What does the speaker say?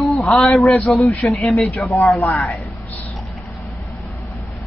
High-resolution image of our lives.